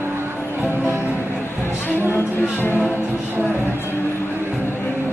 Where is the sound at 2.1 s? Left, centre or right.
Left.